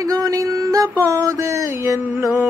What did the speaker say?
குனிந்த போது என்னோ.